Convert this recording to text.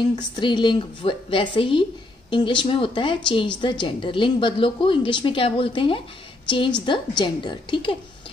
स्त्रीलिंग, वैसे ही इंग्लिश में होता है change the gender. लिंग बदलो को इंग्लिश में क्या बोलते हैं? Change the gender, ठीक है।